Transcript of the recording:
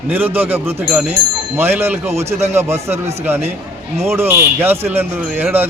నిరుద్యోగ భృతి కానీ, మహిళలకు ఉచితంగా బస్ సర్వీస్ కానీ, 3 గ్యాస్ సిలిండర్ ఏడాది.